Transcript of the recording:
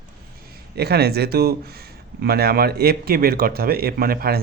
এখানে যেহেতু মানে আমার এফকে বের করতে হবে, এফ মানে।